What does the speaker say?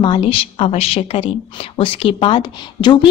मालिश अवश्य करें। उसके बाद जो भी